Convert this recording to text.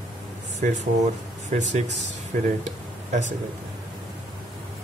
फिर 4, फिर 6, फिर 8, ऐसे करके।